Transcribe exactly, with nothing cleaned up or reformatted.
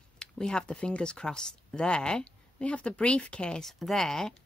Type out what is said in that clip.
We have the fingers crossed there. We have the briefcase there.